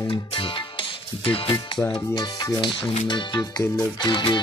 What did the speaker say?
De disvariación en medio del orgullo.